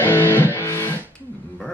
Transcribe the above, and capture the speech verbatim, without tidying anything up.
Hmm,